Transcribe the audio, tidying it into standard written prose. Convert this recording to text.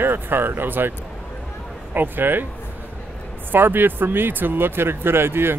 Card. I was like, okay. Far be it from me to look at a good idea and